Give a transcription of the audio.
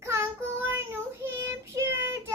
Concord, New Hampshire.